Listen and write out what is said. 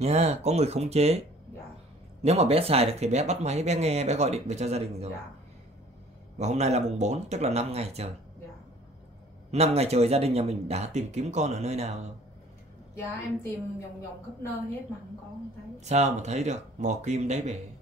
Nha, có người khống chế. Dạ. Nếu mà bé xài được thì bé bắt máy, bé nghe, bé gọi điện về cho gia đình rồi. Dạ. Và hôm nay là mùng 4, tức là 5 ngày trời. Dạ. 5 ngày trời gia đình nhà mình đã tìm kiếm con ở nơi nào rồi? Dạ em tìm vòng vòng khắp nơi hết mà không có, không thấy. Sao mà thấy được, mò kim đáy bể.